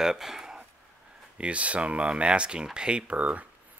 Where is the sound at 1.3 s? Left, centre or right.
Right.